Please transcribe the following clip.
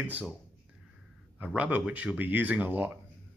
Pencil, a rubber which you'll be using a lot.